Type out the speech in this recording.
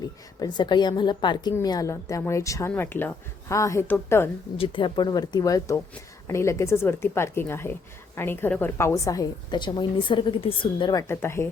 पण सकाळी आम्हाला पार्किंग मिळालं, त्यामुळे छान वाटलं. हा आहे तो टर्न जिथे आपण वरती वळतो आणि लगेचच वरती पार्किंग आहे. आणि खरोखर पाऊस आहे, त्याच्यामुळे निसर्ग किती सुंदर वाटत आहे.